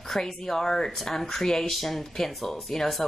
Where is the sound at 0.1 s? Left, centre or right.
Centre.